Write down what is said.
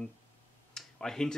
I hinted